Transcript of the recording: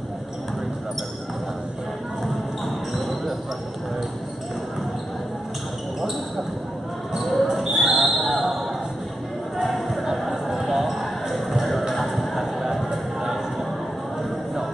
He breaks it up every single time. A little bit of special play. It was a special play. No.